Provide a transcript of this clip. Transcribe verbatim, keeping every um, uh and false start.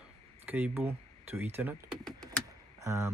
Cable to Ethernet. Um,